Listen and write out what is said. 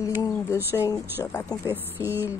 Linda, gente, já tá com perfil.